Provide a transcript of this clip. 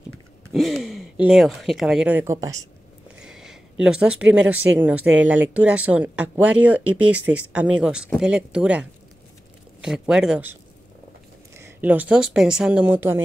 Leo, el caballero de copas. Los dos primeros signos de la lectura son Acuario y Piscis. Amigos, qué lectura. Recuerdos. Los dos pensando mutuamente.